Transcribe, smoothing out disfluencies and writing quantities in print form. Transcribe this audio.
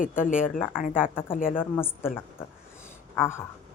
येतं लेअरला आणि दाताखाली आल्यावर मस्त लागतं. आहा.